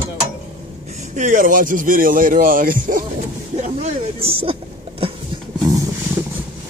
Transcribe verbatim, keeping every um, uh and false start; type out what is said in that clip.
You gotta watch this video later on. Yeah, I'm right, I do.